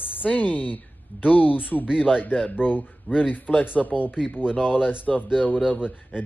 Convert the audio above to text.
Seen dudes who be like that, bro, really flex up on people and all that stuff there, whatever, and